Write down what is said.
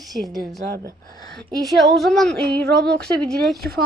Sildiniz abi. İşte o zaman Roblox'a bir dilekçe falan.